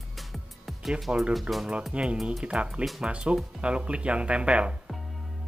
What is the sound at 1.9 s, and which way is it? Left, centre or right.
Speech, right.